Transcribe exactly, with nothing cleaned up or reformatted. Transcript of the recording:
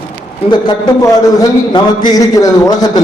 இந்த கட்டுப்பாடுகள் நமக்கு இருக்கிறது உலகத்தில்.